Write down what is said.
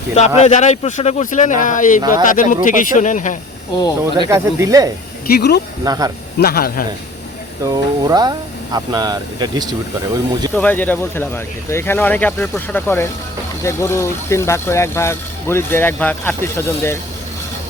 তো আপনারা যারা এই প্রশ্নটা করছিলেন তাদের মুখ থেকেই শোনেন। হ্যাঁ, তো ওদের কাছে দিলে। কি গ্রুপ? নাহার। নাহার, হ্যাঁ। তো ওরা আপনার এটা ডিস্ট্রিবিউট করে ওই মসজিদ। তো ভাই যেটা বলছিলাম আর কি, তো এখানে অনেকে আপনার প্রশ্নটা করেন যে গরু তিন ভাগ করে, এক ভাগ গরিবদের, এক ভাগ আত্মীয় স্বজনদের।